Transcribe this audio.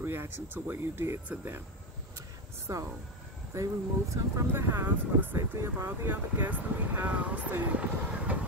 Reaction to what you did to them. So they removed him from the house for the safety of all the other guests in the house, and